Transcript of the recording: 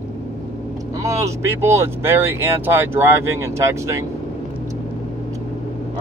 I'm one of those people that's very anti-driving and texting.